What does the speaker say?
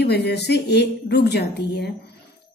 वजह से एक रुक जाती है।